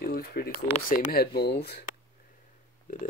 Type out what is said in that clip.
He looks pretty cool. Same head mold. But,